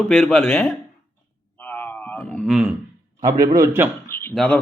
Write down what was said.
పేరుపాలెమే. అప్పుడు ఎప్పుడో వచ్చాం దాదాపు.